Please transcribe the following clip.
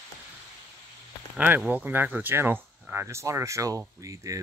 Alright, welcome back to the channel. I just wanted to show we did.